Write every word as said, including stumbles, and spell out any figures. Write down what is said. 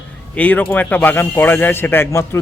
এই রকম একটা বাগান করা যায়, সেটা একমাত্র।